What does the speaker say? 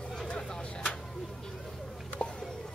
That was all show.